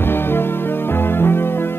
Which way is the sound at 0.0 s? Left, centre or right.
Left.